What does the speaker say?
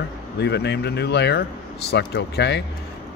Leave it named a new layer, select OK.